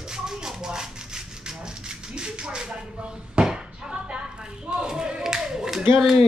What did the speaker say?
Call me a what? What? You should worry about your own snatch. How about that, honey? Whoa, whoa, whoa. Got any?